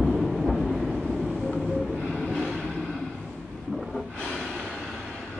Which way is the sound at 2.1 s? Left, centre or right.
Centre.